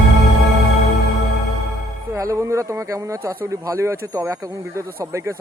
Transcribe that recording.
তো হ্যালো বন্ধুরা, তোমরা কেমন আছো? আশা করি ভালোই আছো। তবে একটা কোন ভিডিওতে সবাইকে।